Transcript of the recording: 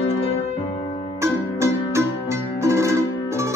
(no speech)